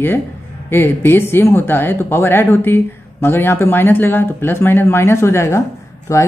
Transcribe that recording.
है, base same होता है तो पावर ऐड होती है, मगर यहाँ पे माइनस लगा तो plus minus minus हो जाएगा, तो आएगा।